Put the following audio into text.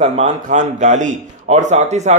सलमान खान गाली और साथ ही साथ।